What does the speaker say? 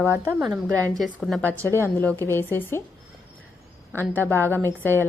తర్వాత మనం గ్రైండ్ చేసుకున్న పచ్చడి అందులోకి వేసేసి అంతా బాగా మిక్స్ అయ్యేలా.